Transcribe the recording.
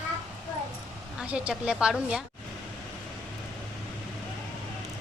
अशा चकल्या पाडून घ्या.